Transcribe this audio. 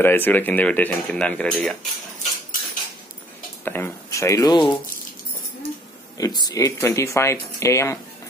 Rice కూడా కింద పెట్టేసాను తినడానికి రెడీగా. Time Shailu, it's 8:25 AM.